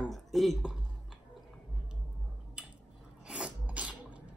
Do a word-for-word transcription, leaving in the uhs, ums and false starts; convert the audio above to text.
Eat.